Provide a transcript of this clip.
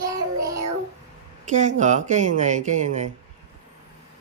แกล้งเร็ว แกล้งเหรอ แกล้งยังไง แกล้งยังไง